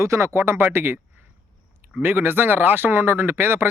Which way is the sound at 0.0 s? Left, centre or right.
Right.